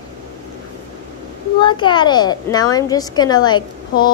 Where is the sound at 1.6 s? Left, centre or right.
Centre.